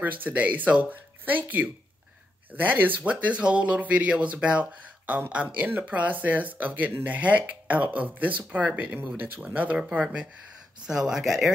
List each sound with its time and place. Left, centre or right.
0.0 s speech: right
9.8 s speech: centre